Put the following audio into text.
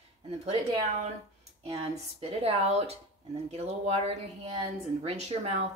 And then put it down and spit it out, and then get a little water in your hands and rinse your mouth.